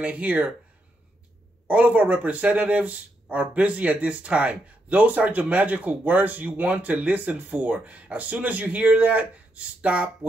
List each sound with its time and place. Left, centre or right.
0.0 s speech: right
1.7 s speech: right